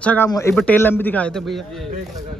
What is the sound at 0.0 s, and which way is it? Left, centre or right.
A man's voice, centre.